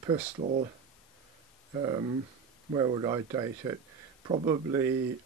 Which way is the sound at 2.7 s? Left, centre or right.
Centre.